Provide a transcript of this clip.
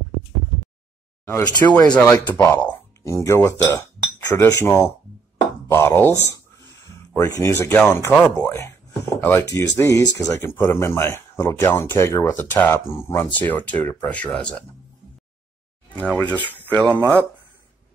Now there's two ways I like to bottle. You can go with the traditional bottles, or you can use a gallon carboy. I like to use these because I can put them in my little gallon kegger with a tap and run CO2 to pressurize it. Now we just fill them up.